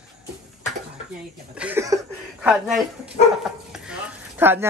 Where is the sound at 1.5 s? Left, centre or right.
Centre.